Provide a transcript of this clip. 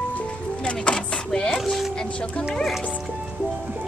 Then we can switch and she'll come to hers.